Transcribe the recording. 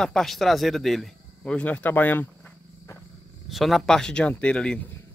Na parte traseira dele. Hoje nós trabalhamos só na parte dianteira ali.